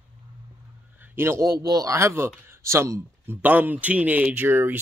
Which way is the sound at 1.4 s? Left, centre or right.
Right.